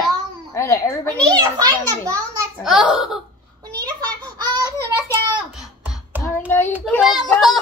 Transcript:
All right, everybody. We need to find the bone. Let's go. We need to find. Oh, to the rescue! Oh no, you killed Gumby.